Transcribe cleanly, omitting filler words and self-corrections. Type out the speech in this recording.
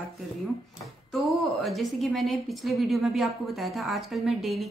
बात कर रही हूँ। तो जैसे कि मैंने पिछले वीडियो में भी आपको बताया था, आजकल मैं डेली